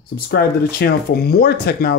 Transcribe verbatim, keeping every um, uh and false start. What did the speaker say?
Subscribe to the channel for more technology.